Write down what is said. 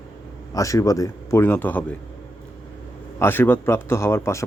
আশীর্বাদে পরিণত হবে। আশীর্বাদ প্রাপ্ত হওয়ার পাশাপাশি।